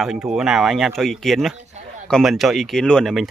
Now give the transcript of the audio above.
Hình thù nào anh em cho ý kiến nhé. Comment cho ý kiến luôn để mình.